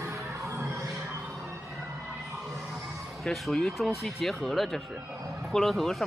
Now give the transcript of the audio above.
这属于中西结合了，这是骷髅头上。